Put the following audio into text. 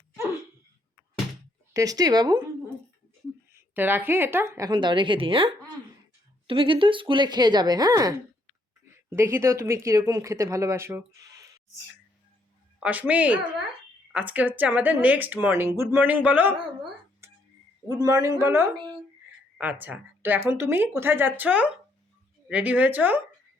Tasty বাবু। তা রাখি এটা এখন, দাও রেখে দিই। হ্যাঁ, তুমি কিন্তু স্কুলে খেয়ে যাবে। হ্যাঁ, দেখি তো তুমি কীরকম খেতে ভালোবাসো। অস্মিত, আজকে হচ্ছে আমাদের next morning. Good morning বলো, গুড মর্নিং বলো। আচ্ছা, তো এখন তুমি কোথায় যাচ্ছ? রেডি হয়েছো?